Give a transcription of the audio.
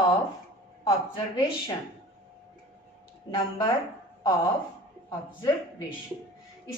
Of observation, number of observation.